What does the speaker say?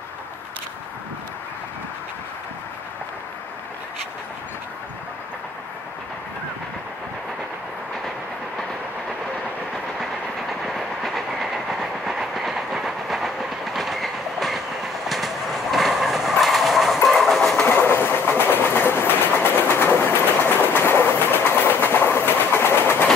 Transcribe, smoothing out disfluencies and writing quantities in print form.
(no speech)